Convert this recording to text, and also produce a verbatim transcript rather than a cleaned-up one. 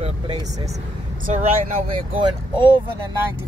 Places. So right now we're going over the ninety.